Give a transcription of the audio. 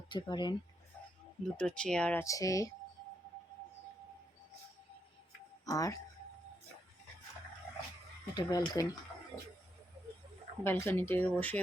করতে পারেন। দুটো চেয়ার আছে আর একটা ব্যালকনি। ব্যালকনিতে বসে।